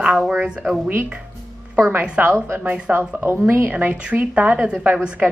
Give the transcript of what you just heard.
Hours a week for myself and myself only, and I treat that as if I was